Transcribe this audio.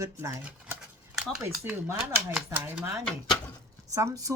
ดหลาย เฮาไปซื้อมาแล้วให้สายมานี่ ซัมซุ